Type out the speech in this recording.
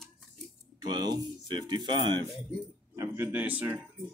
12.55. Thank you. Have a good day, sir.